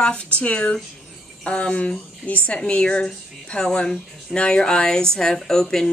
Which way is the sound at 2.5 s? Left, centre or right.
Left.